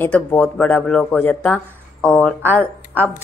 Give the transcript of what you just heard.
नहीं तो बहुत बड़ा ब्लॉग हो जाता। और अब।